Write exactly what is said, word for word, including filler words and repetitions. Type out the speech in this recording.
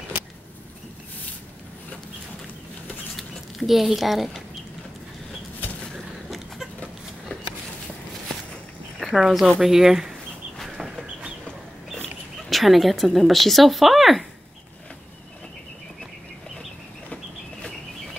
Yeah, he got it. Curl's over here trying to get something, but she's so far.